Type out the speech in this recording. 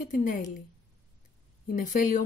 Και την Έλλη. Η Νεφέλη.